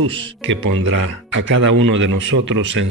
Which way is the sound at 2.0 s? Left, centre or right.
Right.